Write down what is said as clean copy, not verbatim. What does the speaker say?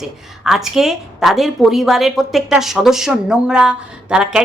আজকে তাদের পরিবারের প্রত্যেকটা সদস্য নোংরা, তারা।